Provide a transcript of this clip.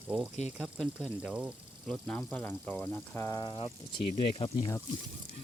โอเคครับเพื่อนๆเดี๋ยวรดน้ำฝรั่งต่อนะครับ ฉีดด้วยครับนี่ครับ